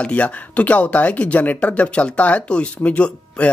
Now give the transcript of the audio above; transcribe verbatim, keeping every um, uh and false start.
दिया। तो क्या होता है कि जनरेटर जब चलता है तो इसमें जो